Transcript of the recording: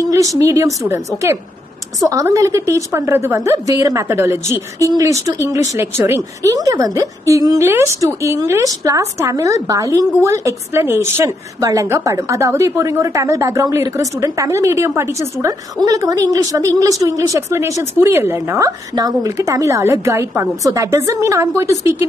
English medium students, okay? So அவங்களுக்கு teach பண்றது வந்து வேற methodology, English to English lecturing. இங்க வந்து English to English plus Tamil bilingual explanation வழங்கப்படும். அதாவது இப்போ நீங்க ஒரு தமிழ் பேக்ரவுண்ட்ல இருக்கிற ஸ்டூடெண்ட், தமிழ் மீடியம் படிச்ச ஸ்டூடெண்ட், உங்களுக்கு வந்து இங்கிலீஷ் வந்து English to English explanations புரியலன்னா நாங்க உங்களுக்கு தமிழால கைட் பண்ணுவோம். So that doesn't mean I'm going to speak in